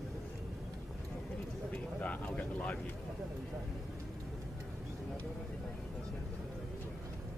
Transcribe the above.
We need to feed that. I'll get the live view.